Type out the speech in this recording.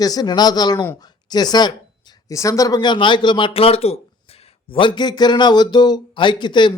చేసి నినాదాలను చేశారు. ఈ సందర్భంగా నాయకులు మాట్లాడుతూ వర్గీకరణ వద్దు, ఐక్యతే.